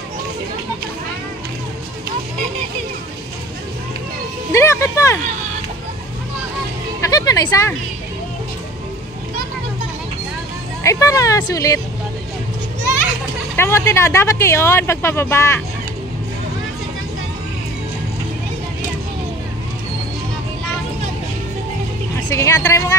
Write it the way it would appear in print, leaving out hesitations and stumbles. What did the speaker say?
Dali, akit pa. Akit pa na isa. Ay, para sulit. Tamo tinaw, dapat kayon pagpababa. Sige nga, try mo nga.